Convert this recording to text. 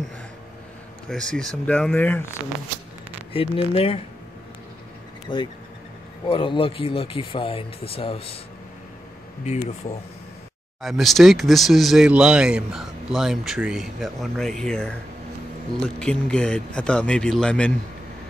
I see some down there, some hidden in there. Like, what a lucky, lucky find, this house. Beautiful. My mistake, this is a lime tree. Got one right here. Looking good. I thought maybe lemon.